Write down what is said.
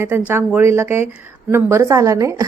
त्यांच्या आंघोळीला काही नंबरच आला नाही.